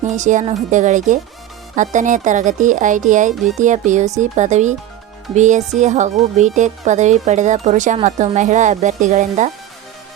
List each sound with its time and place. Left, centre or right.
0.0 s speech: centre